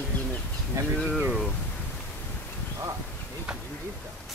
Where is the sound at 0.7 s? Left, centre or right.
Right.